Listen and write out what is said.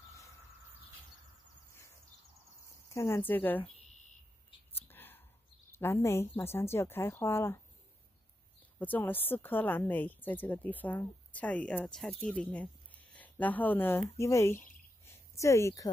看看这个蓝莓，马上就要开花了。我种了4颗蓝莓在这个地方菜地里面。然后呢，因为这一颗。